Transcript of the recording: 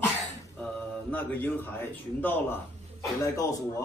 那个婴孩寻到了，谁来告诉我？